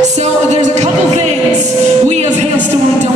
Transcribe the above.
So there's a couple things we as Halestorm don't